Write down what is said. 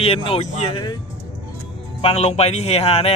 เย็นโอ้ยเหี้ย ฟังลงไปนี่เฮฮาแน่